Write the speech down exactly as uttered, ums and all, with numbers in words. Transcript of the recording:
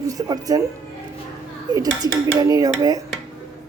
বুঝতে পারছেন, এটা চিকেন বিরিয়ানি হবে।